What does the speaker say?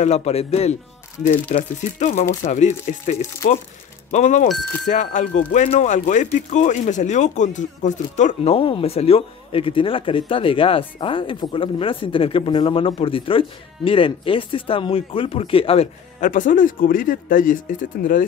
La pared del trastecito. Vamos a abrir este Spock. Vamos, vamos, que sea algo bueno, algo épico. Y me salió constructor. No, me salió el que tiene la careta de gas. Ah, enfocó la primera sin tener que poner la mano por Detroit. Miren, este está muy cool porque, a ver, al pasado le descubrí detalles. Este tendrá.